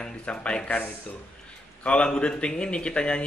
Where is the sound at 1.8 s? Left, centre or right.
Centre.